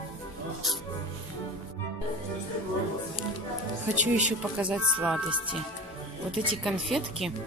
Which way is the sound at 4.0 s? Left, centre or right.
Centre.